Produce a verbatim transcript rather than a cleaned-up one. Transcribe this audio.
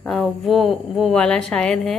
वो वो वाला शायद है।